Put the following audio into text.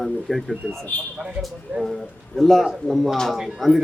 ನಾನು ಕೇಳ್ಕೊಳ್ತೀನಿ ಸರ್. ಎಲ್ಲ ನಮ್ಮ ಗಾಂಧಿ.